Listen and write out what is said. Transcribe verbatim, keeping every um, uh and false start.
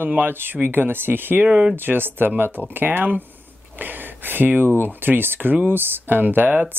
Not much we're gonna see here, just a metal can, few three screws, and that's.